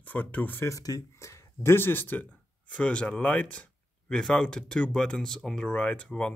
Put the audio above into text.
for 250. This is the Versalite without the two buttons on the right, one